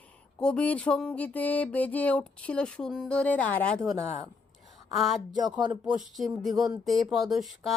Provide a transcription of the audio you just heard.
কবির সঙ্গীতে বেজে উঠছিল সুন্দরের আরাধনা। আজ যখন পশ্চিম দিগন্তে প্রদোষকাল।